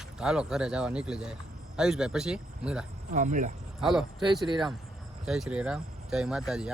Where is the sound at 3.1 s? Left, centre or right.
Right.